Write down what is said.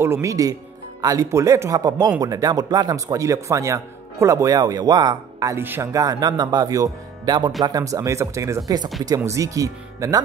Olomide alipoletwa hapa Bongo na Diamond Platnumz kwa ajili ya kufanya kolabo yao ya Wa, alishangaa namna ambavyo Diamond Platnumz ameweza kutengeneza pesa kupitia muziki na namna.